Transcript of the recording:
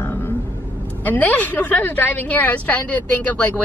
And then when I was driving here, I was trying to think of like